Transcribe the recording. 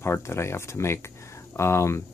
Part that I have to make.